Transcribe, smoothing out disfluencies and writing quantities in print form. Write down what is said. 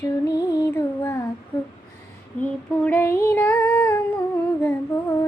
నీదు వాక్కు ఎప్పుడైనా మూగబో.